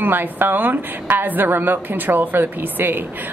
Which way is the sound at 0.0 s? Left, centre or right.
Right.